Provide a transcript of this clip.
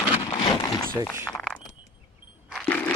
Çok yüksek.